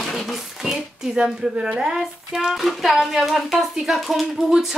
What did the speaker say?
I dischetti sempre per Alessia. Tutta la mia fantastica kombucha.